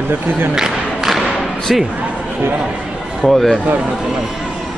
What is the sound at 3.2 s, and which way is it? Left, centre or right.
Speech, centre.